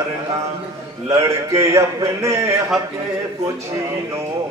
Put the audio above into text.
लड़के अपने हक को छीनो।